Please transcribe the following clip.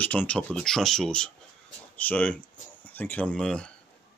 Just on top of the trestles. So I think I'm.